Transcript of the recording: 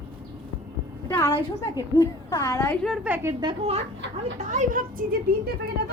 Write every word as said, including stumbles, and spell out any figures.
এটা আড়াইশো packet, আড়াইশোর packet. দেখো মা, আমি তাই ভাবছি যে তিনটে প্যাকেট এত।